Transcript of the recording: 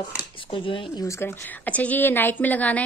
इसको जो है यूज़ करें। अच्छा, ये नाइट में लगाना है।